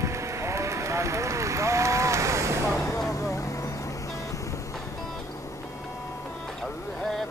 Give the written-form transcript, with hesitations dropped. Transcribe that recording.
I lose all my brother.